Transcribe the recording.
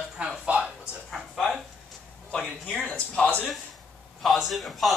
F prime of 5. What's f prime of 5? Plug it in here, that's positive, positive, and positive.